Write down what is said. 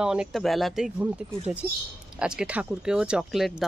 অনেকটা বেলাতেই ঘুম থেকে উঠেছি। আজকে ঠাকুরকেও চকলেট।